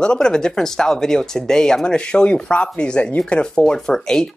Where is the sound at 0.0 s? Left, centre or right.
Centre.